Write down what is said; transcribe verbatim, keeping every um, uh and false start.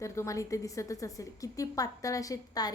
तर तुम्हाला इथे दिसतच असेल किती पातळ असे तारे.